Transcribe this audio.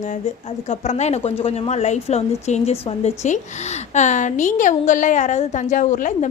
அதுக்கப்புறம் தான் எனக்கு கொஞ்சம் கொஞ்சமாக லைஃப்பில் வந்து சேஞ்சஸ் வந்துச்சு. நீங்கள் உங்களில் யாராவது தஞ்சாவூரில் இந்த